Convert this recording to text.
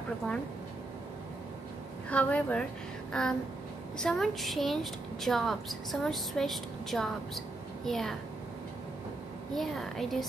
Capricorn. However, someone changed jobs. Someone switched jobs. Yeah, I do.